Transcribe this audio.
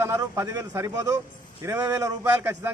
అన్నారు. 10,000 సరిపోదు, 20,000 రూపాయలు ఖచ్చితంగా.